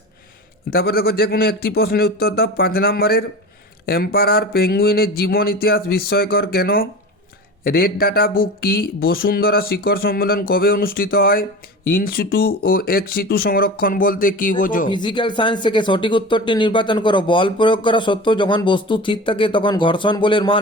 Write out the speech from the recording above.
তারপর দেখো, যে কোনো একটি প্রশ্নের উত্তর দাও 5 নম্বরের। এম্পারার পেঙ্গুইনের জীবন ইতিহাস বিস্ময়কর কেন? Red data book কি? বসুন্ধরা শিখর সম্মেলন কবে অনুষ্ঠিত হয়? ইনসিটু ও এক্সিটু সংরক্ষণ বলতে কি বোঝো? ফিজিক্যাল সায়েন্স থেকে সঠিক উত্তরটি নির্বাচন করো। বল প্রয়োগ করা সত্ত্বেও যখন বস্তু স্থির থাকে তখন ঘর্ষণ বলের মান।